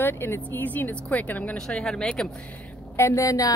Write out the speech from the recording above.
And it's easy and it's quick, and I'm going to show you how to make them. And then